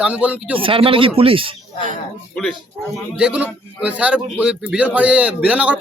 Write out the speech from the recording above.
আমি বললাম কিছু। স্যার মানে কি পুলিশ? যে কোনো স্যার, বিজন ফাঁড়ি, বিধাননগর।